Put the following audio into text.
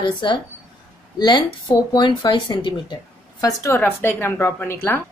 Reserve length 4.5 centimeter. First ஒரு rough diagram draw பண்ணிக்கலாம்.